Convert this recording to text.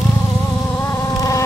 (no speech)